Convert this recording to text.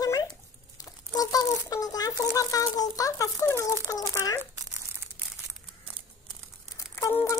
Glitter use பண்ணிக்கலாம். Silver colour glitter first நம்ம use பண்ணிக்க போகிறோம். கொஞ்சமாக.